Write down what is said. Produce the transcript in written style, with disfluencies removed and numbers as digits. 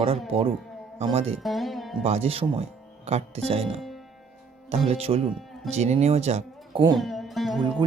করার পরও আমাদের বাজে সময় কাটতে চায় না। তাহলে চলুন জেনে নেওয়া যাক কোন ভুলগুলি।